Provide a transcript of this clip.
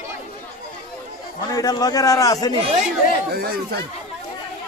মানে এটার লগের আর আসেনি।